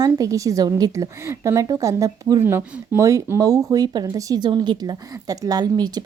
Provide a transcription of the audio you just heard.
छानपैकी शिजवून घेतलं. टोमॅटो कांदा पूर्ण मऊ मऊ होईपर्यंत शिजवून घेतलं. त्यात लाल मिरची.